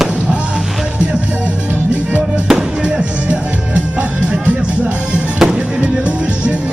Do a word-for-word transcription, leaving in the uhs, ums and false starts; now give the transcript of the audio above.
Ах, Одесса, не город, а невеста. Ах, Одесса, где ты лучше.